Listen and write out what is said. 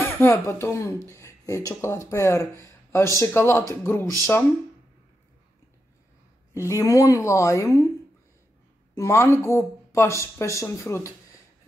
Потом chocolate pear, шоколад груша, лимон лайм, манго passion fruit.